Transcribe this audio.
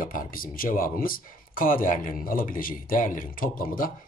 Yapar bizim cevabımız. K değerlerinin alabileceği değerlerin toplamı da.